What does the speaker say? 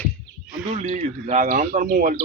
আমি তো নিয়ে গেছি, তার মোবাইল।